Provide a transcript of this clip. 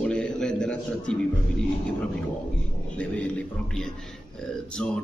Vuole rendere attrattivi i propri luoghi, le proprie zone.